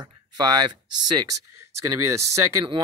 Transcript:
5, 6. It's going to be the second one.